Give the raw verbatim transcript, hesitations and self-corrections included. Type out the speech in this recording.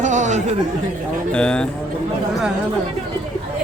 ഏ.